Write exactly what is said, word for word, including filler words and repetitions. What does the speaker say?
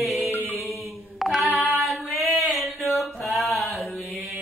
Palwendo, palwendo.